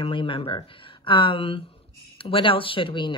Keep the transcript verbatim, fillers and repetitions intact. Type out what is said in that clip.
Member. Um, what else should we know?